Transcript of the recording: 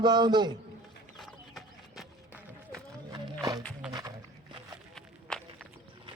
బాగుంది.